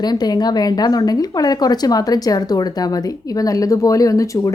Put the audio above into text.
ഇത്രയും തേങ്ങ വേണ്ടാന്നുണ്ടെങ്കിൽ വളരെ കുറച്ച് മാത്രം ചേർത്ത് കൊടുത്താൽ മതി. ഇവ നല്ലതുപോലെ ഒന്ന്.